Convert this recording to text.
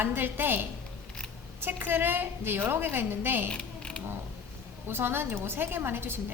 만들 때 체크를 이제 여러 개가 있는데 우선은 요거 세 개만 해주시면 돼요.